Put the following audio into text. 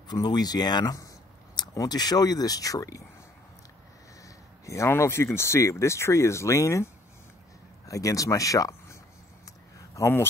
From Louisiana. I want to show you this tree. I don't know if you can see it, but this tree is leaning against my shop. Almost.